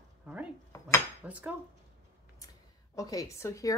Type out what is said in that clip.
All right, well, let's go. Okay, so here